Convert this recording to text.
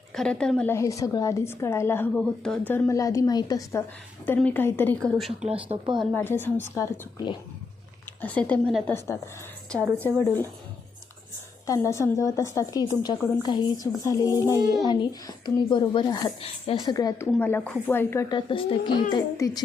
खरं तर मला हे सगळं आधीच कळायला हवं होतं. जर मला आधी माहीत असतं तर मी काहीतरी करू शकलो असतो, पण माझे संस्कार चुकले, असे ते म्हणत असतात. चारूचे वडील त्यांना समजवत असतात की तुमच्याकडून काहीही चूक झालेली नाही आहे आणि तुम्ही बरोबर आहात. या सगळ्यात उमाला खूप वाईट वाटत असतं की तिची.